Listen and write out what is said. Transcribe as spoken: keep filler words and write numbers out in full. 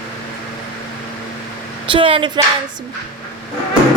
చూడండి ఫ్రెండ్స్.